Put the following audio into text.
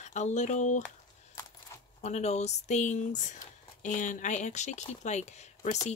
A little one of those things, and I actually keep like receipts.